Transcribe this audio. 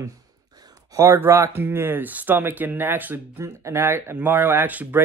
Hard Rock stomach and Mario actually breaks.